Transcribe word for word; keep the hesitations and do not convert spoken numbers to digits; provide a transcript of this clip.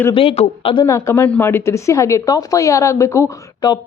ಇರಬೇಕು, ಅದನ್ನು ಕಮೆಂಟ್ ಮಾಡಿ ತಿಳಿಸಿ. ಹಾಗೆ ಟಾಪ್ ಫೈವ್ ಯಾರಾಗಬೇಕು, ಟಾಪ್.